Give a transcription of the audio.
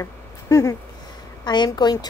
I am going to